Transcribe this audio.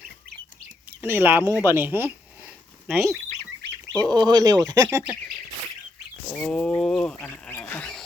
อันนี้ลาหมูบ่นี่หึ ไหน โอ้โอ้ยเร็ว โอ้อ่ะ